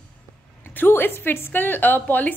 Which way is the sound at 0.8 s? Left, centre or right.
Left.